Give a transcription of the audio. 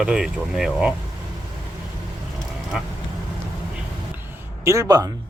좋네요. 1번.